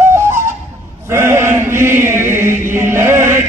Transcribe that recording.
Φέρ' τη γυλαίκα.